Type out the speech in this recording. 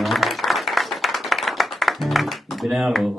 Ibineno.